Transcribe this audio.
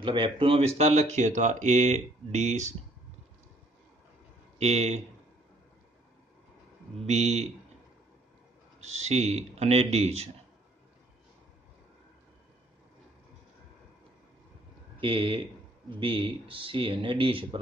મતલબ F2નો વિસ્તાર લખીએ તો આ A D, A B C અને ડી છે. એ, બી, સી અને ડી છે.